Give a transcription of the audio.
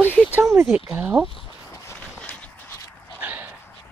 What have you done with it, girl?